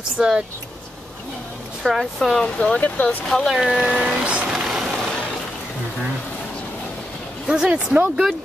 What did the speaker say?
The Trifoam. Look at those colors. Doesn't it smell good?